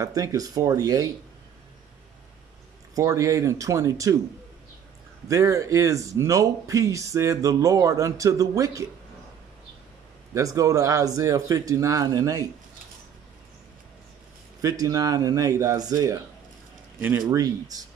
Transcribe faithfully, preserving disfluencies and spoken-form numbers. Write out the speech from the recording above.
I think it's forty-eight. forty-eight and twenty-two. There is no peace, said the Lord, unto the wicked. Let's go to Isaiah fifty-nine and eight. fifty-nine and eight, Isaiah. And it reads,